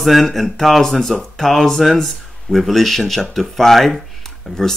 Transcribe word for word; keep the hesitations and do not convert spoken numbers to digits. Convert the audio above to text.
And thousands of thousands. Revelation chapter five, verse.